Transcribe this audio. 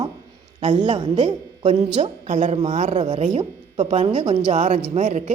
நல்லா வந்து கொஞ்சம் கலர் மாறுற வரையும் இப்போ பாருங்கள், கொஞ்சம் ஆரஞ்சு மாதிரி இருக்குது.